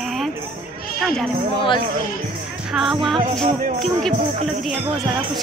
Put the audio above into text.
कहाँ जा रहे हैं? मॉल। हाँ वहाँ भूख, क्योंकि भूख लग रही है बहुत ज़्यादा, कुछ।